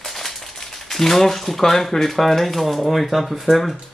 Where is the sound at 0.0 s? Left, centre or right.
Centre.